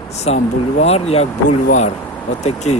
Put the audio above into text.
Сам бульвар як бульвар. Отакий.